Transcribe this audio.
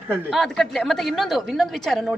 ಅದು ಕಟ್ಲೆ. ಮತ್ತೆ ಇನ್ನೊಂದು ವಿಚಾರ ನೋಡಿ.